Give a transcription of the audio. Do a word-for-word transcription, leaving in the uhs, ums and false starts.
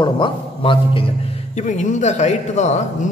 மாற்றிக்கங்க. இப்போ இந்த ஹைட்டு தான்.